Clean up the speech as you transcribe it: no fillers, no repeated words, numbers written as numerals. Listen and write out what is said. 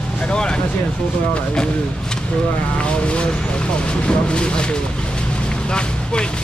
来，那些人说都要来乌日，对啊，我头痛，不要乌日太多人。六八。